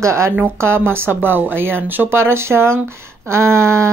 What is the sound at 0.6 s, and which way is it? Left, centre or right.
A woman's voice, right.